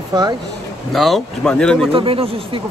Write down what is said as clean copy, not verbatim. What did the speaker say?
Faz. Não, de maneira nenhuma. Como também não justifica o